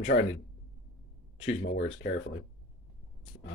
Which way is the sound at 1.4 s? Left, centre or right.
Left.